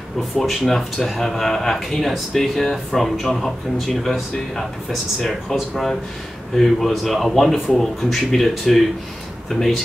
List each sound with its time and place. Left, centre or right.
0.4 s a man's voice: centre